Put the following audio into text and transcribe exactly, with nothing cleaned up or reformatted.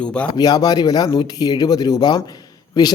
രൂപ. വ്യാപാരി വില നൂറ്റി എഴുപത് രൂപ. വിഷ.